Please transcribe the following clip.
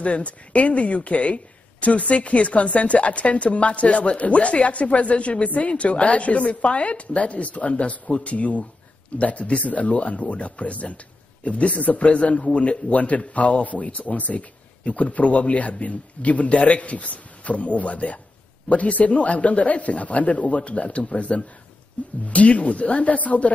In the UK to seek his consent to attend to matters which the acting president should be seeing to, and they shouldn't be fired? That is to underscore to you that this is a law and order president. If this is a president who wanted power for its own sake, he could probably have been given directives from over there. But he said, no, I've done the right thing. I've handed over to the acting president. Deal with it. And that's how the